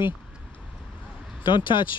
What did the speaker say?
Don't touch.